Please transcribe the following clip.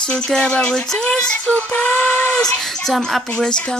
Together with surprise. Some apple.